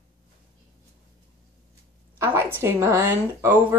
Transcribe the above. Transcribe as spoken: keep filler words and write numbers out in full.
I like to do mine over.